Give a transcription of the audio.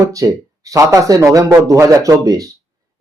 হচ্ছে 27শে নভেম্বর 2024।